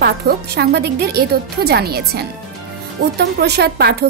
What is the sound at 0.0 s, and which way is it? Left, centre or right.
Speech, right.